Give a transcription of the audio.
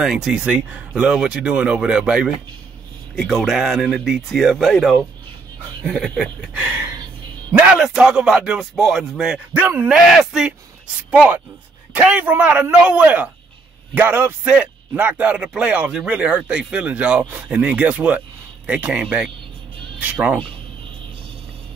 TC. Love what you're doing over there, baby. It go down in the DTFA, though. Now let's talk about them Spartans, man. Them nasty Spartans came from out of nowhere. Got upset, knocked out of the playoffs. It really hurt their feelings, y'all. And then guess what? They came back stronger.